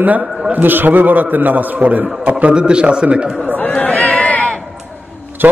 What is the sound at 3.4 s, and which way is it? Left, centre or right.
Chatter, left.